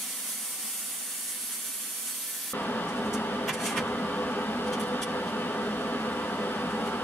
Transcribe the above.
(no speech)